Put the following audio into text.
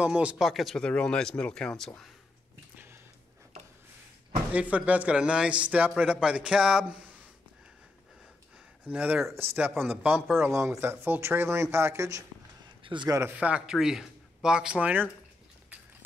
Most buckets with a real nice middle console. 8-foot bed's got a nice step right up by the cab. Another step on the bumper along with that full trailering package. This has got a factory box liner.